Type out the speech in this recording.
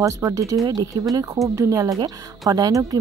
সহজ পদ্ধতি হয়, দেখিবলৈ খুব ধুনীয়া লাগে। সদায়নো।